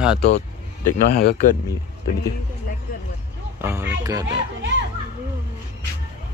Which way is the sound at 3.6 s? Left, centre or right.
Centre.